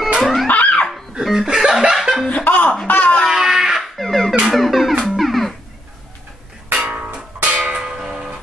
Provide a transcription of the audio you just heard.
Ah! Ah!